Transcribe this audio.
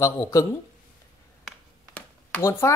Và ổ cứng. Nguồn phát.